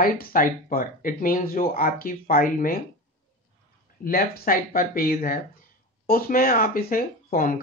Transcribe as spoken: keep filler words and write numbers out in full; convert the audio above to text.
Right side पर, it means जो आपकी फाइल में लेफ्ट साइड पर पेज है उसमें आप इसे फॉर्म।